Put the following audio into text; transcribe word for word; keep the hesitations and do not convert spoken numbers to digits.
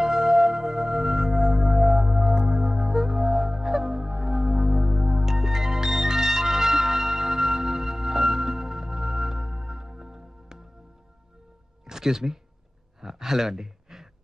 Excuse me. Hello అండి.